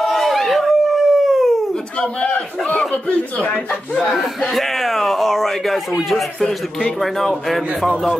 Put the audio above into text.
Let's go, Mavs! Oh, my pizza! Yeah, all right, guys, so we just finished the cake right now and we found out